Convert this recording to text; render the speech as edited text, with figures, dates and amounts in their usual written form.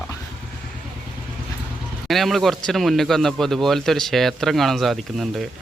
അങ്ങനെ നമ്മൾ കുറച്ചൊരു മുന്നേക്ക് വന്നപ്പോൾ ഇതുപോലത്തെ ഒരു ക്ഷേത്രം കാണാൻ സാധിക്കുന്നുണ്ട്.